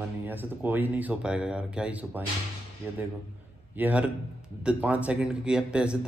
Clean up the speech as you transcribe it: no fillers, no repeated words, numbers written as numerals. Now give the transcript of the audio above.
नहीं, ऐसे तो कोई नहीं सो पाएगा यार, क्या ही सो पाएंगे। ये देखो, ये हर 5 सेकंड की गैप पे ऐसे।